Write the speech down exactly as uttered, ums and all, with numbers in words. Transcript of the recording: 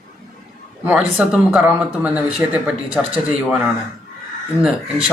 മുഅ്ജിസത്തും കറാമത്തും എന്ന വിഷയത്തെപ്പറ്റി ചർച്ച ചെയ്യുവാനാണ് ഇന്ന് ഇൻഷാ.